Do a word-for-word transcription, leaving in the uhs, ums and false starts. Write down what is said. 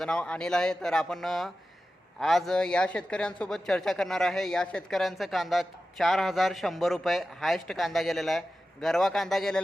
नाव अनिल आहे. तर आपण अ, आज या शेतकऱ्यांसोबत चर्चा करणार आहे. या शेतकऱ्यांचा कांदा चार हजार शंभर रुपये हायेस्ट कांदा गेलेला आहे. गरवा कांदा गेलेला.